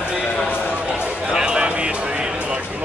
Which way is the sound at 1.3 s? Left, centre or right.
Centre.